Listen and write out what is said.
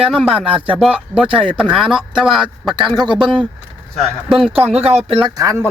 นำบ้านอาจจะบ่ใช่ปัญหาเนาะแต่ว่าประกันเขาก็เบิ่ง ใช่ครับ เบิ่งกล้องคือเขาเป็นหลักฐานบ่